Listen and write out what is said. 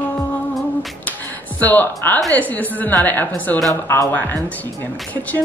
So obviously this is another episode of our Antiguan Kitchen.